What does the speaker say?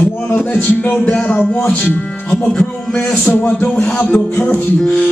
I wanna let you know that I want you. I'm a grown man, so I don't have no curfew.